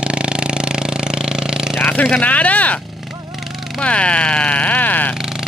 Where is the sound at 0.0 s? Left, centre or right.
Right.